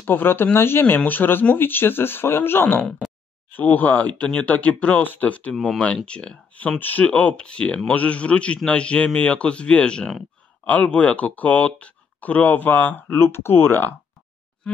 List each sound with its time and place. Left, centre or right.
0.0 s speech: left
5.5 s speech: centre; by 13.9 s left